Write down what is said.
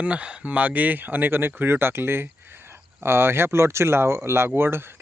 मागे अनेक अनेक व्हिडिओ टाकले. ह्या प्लॉटची लागवड.